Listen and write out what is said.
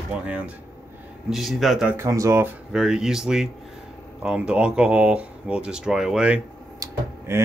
One hand. And you see that that comes off very easily. The alcohol will just dry away.